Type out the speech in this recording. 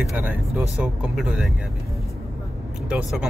दिखा रहा है 200 कंप्लीट हो जाएंगे अभी, 200।